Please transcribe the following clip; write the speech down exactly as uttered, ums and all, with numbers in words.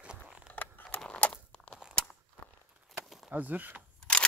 Hazır.